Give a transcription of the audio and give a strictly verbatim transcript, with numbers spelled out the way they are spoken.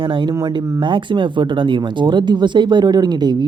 ഞാൻ അതിനും വേണ്ടി മാക്സിമം എഫേർട്ട് ഇടാൻ തീരുമാനിച്ചു. കുറേ ദിവസമായി പരിപാടി തുടങ്ങിയിട്ടേ.